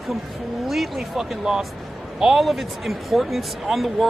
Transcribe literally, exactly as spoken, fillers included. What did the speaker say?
Completely fucking lost all of its importance on the world.